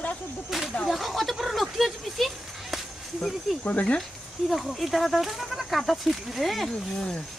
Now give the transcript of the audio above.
দেখো কত বড় লতি হয়েছে পিসি। পিসি পিসি কই দেখি? কি দেখো। এই দাঁড়া দাঁড়া দাঁড়া, কাদা ছিটবি রে।